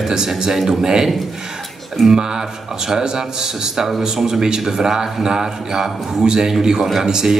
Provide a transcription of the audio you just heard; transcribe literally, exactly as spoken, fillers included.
Is in zijn domein. Maar als huisarts stellen we soms een beetje de vraag naar, ja, hoe zijn jullie georganiseerd?